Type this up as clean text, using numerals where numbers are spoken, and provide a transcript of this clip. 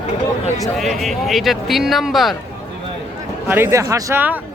আচ্ছা, এইটা 3 নাম্বার। আর এই যে হাসা।